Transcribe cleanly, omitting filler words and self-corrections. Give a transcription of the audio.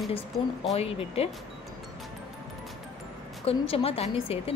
2 spoon oil விட்டு கொஞ்சமாக தண்ணி சேர்த்து.